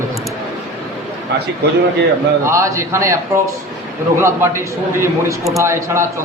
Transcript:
আজকে কজনকে আপনার? আজ এখানে অ্যাপ্রক্স রঘুনাথবাটি, সুরি, মরিচকোঠা, এছাড়া।